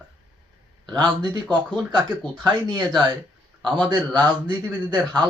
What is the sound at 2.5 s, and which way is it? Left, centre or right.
Speech, centre.